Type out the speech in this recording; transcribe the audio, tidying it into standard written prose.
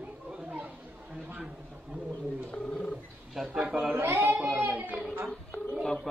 जते कलर है सब कलर दै छै। सब।